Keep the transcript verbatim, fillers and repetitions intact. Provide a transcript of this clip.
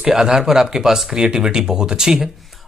के आधार पर आपके पास क्रिएटिविटी बहुत अच्छी है।